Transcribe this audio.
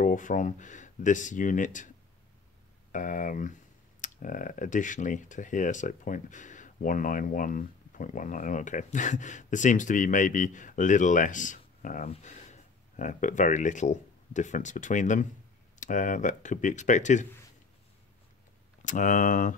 Draw from this unit additionally to here, so 0.191, 0.19, okay. There seems to be maybe a little less, but very little difference between them. That could be expected.